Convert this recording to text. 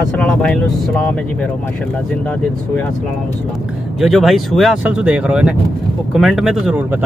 हासिल वाला भाई सलाम है जी मेरो, माशाल्लाह जिंदा दिल सूए हासिल वाला सलाम। जो जो भाई सूए हासिल से देख रहे हो ना, वो कमेंट में तो ज़रूर बता।